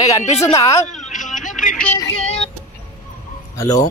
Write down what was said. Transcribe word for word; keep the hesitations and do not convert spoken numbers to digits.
కనిపిస్తుందా? హలో.